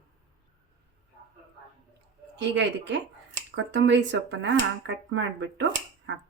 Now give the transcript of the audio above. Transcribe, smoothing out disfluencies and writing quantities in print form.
ಈಗ ಇದಕ್ಕೆ ಕೊತ್ತಂಬರಿ ಸೊಪ್ಪನ್ನು ಕಟ್ ಮಾಡಿಬಿಟ್ಟು ಹಾಕ್ತಾ.